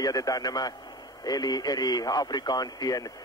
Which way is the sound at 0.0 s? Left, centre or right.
Left.